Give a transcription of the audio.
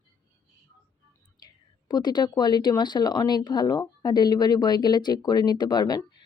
প্রতিটা কোয়ালিটি মাশাআল্লাহ অনেক ভালো। আর ডেলিভারি বয় গেলে চেক করে নিতে পারবেন।